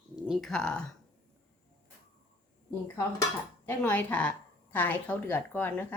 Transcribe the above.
นี่ค่ะ นี่เขาค่ะจักหน่อยถ่าให้เขาเดือดก่อนนะคะ